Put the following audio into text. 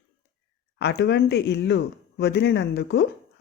అటువంటి ఇల్లు వదిలినందుకు.